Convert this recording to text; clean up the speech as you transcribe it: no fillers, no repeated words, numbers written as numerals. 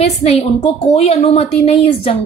नहीं, उनको कोई अनुमति नहीं इस जंगल।